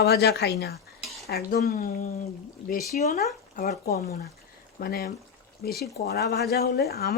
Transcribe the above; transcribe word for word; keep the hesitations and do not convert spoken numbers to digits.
ভাজা খাই না, একদম বেশিও না আবার কমও না, মানে বেশি কড়া ভাজা হলে আমার।